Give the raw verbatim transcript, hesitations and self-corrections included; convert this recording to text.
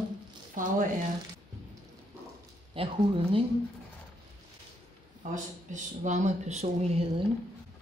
Farve er, er huden, ikke? Også varme personlighed, ikke?